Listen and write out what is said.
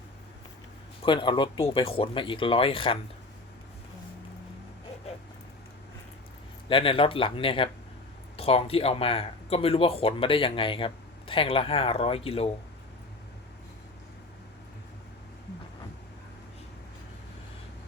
เพื่อนเอารถตู้ไปขนมาอีก100 คัน และในรถหลังเนี่ยครับ ทองที่เอามาก็ไม่รู้ว่าขนมาได้ยังไงครับแท่งละ500 กิโล